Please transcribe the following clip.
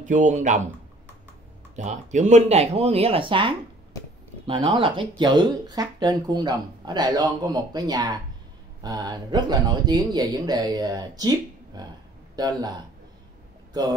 Chuông đồng. Đó, chữ minh này không có nghĩa là sáng, mà nó là cái chữ khắc trên khuôn đồng. Ở Đài Loan có một cái nhà rất là nổi tiếng về vấn đề chip, tên là.